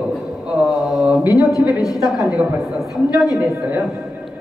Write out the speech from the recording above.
민요TV를 시작한 지가 벌써 3년이 됐어요.